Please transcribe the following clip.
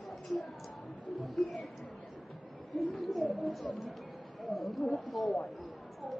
好多位。